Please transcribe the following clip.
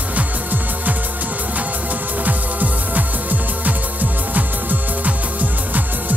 (no speech)